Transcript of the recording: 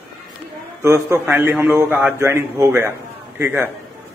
तो दोस्तों फाइनली हम लोगों का आज ज्वाइनिंग हो गया, ठीक है।